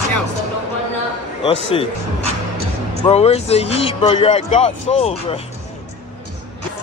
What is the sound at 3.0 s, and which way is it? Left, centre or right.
A man's voice, centre.